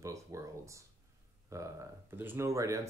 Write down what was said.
Both worlds. But there's no right answer.